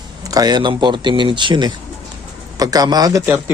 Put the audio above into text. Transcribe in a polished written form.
Kaya ng 40 minutes yun eh. Pagka maaga, 30.